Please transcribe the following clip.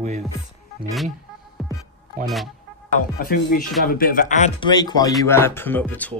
With me? Why not? I think we should have a bit of an ad break while you promote the tour.